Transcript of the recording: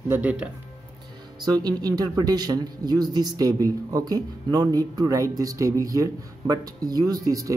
The data. So in interpretation, use this table. Okay, no need to write this table here, but use this table.